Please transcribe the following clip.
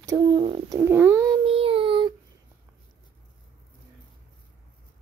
Mia.